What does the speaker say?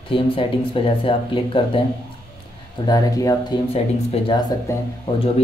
Theme settings पे जैसे आप क्लिक करते हैं तो डायरेक्टली आप थीम सेटिंग्स पे जा सकते हैं और जो भी।